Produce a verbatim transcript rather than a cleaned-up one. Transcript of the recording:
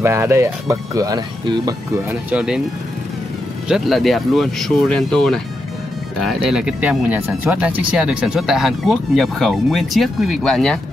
Và đây ạ, bậc cửa này, từ bậc cửa này cho đến rất là đẹp luôn, Sorento này. Đấy, đây là cái tem của nhà sản xuất đấy. Chiếc xe được sản xuất tại Hàn Quốc, nhập khẩu nguyên chiếc quý vị các bạn nhé.